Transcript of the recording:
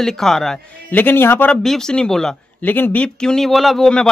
लिखा आ रहा है, लेकिन यहाँ पर अब बीप्स नहीं बोला। लेकिन बीप क्यों नहीं बोला वो मैं।